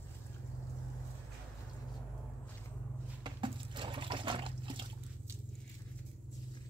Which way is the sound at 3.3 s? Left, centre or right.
Right.